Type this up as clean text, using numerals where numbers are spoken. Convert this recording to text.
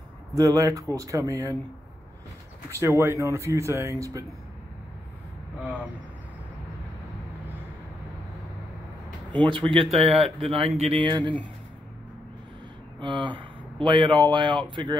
The electricals come in. We're still waiting on a few things, but once we get that, then I can get in and lay it all out, figure